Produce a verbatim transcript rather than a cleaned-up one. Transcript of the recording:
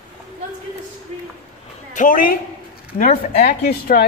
Let's get the screen. Tony, Nerf AccuStrike.